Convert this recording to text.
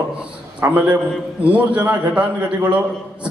ಆಮೇಲೆ ಮೂರು ಜನ ಘಟಾನುಘಟಿಗಳು.